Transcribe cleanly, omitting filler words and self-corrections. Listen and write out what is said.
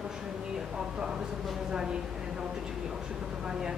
Proszeni o to, aby zobowiązali nauczycieli o przygotowanie.